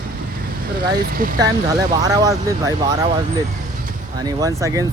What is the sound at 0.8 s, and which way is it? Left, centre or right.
Speech, right.